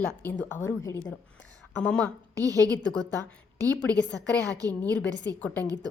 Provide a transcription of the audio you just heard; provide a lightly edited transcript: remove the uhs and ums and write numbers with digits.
ಎಂದು ಅವರೂ ಹೇಳಿದರು. ಅಮ್ಮಮ್ಮ, ಟೀ ಹೇಗಿತ್ತು ಗೊತ್ತಾ? ಟೀ ಪುಡಿಗೆ ಸಕ್ಕರೆ ಹಾಕಿ ನೀರು ಬೆರೆಸಿ ಕೊಟ್ಟಂಗಿತ್ತು.